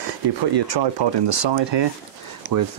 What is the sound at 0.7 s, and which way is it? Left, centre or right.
Speech, right.